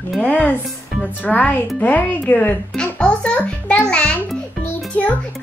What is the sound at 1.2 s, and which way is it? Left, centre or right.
A child's voice, left.